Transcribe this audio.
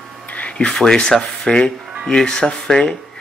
Y fue esa fe y esa fe.